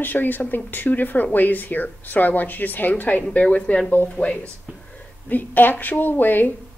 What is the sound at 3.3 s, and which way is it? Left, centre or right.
A woman's voice, left.